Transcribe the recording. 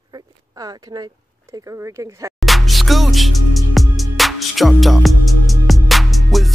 Can I take over again? Scooch. Drop top. With.